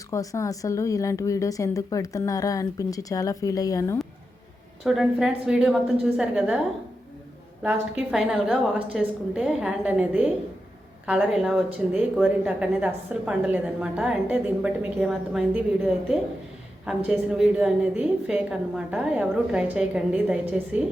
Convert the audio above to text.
కోసం అసలు ఇలాంటి వీడియోస్ ఎందుకు పెడుతున్నారా అనిపించి చాలా ఫీల్ అయ్యాను. చూడండి ఫ్రెండ్స్, వీడియో మొత్తం చూసారు కదా. లాస్ట్కి ఫైనల్గా వాష్ చేసుకుంటే హ్యాండ్ అనేది కలర్ ఇలా వచ్చింది. గోరింటాకు అనేది అస్సలు పండలేదనమాట. అంటే దీన్ని బట్టి మీకు ఏమర్థమైంది, వీడియో అయితే ఆమె చేసిన వీడియో అనేది ఫేక్ అనమాట. ఎవరు ట్రై చేయకండి దయచేసి.